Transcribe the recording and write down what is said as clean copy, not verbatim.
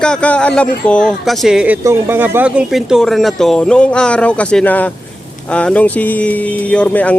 Kakaalam ko kasi itong mga bagong pintura na to, noong araw kasi na nung si Yorme ang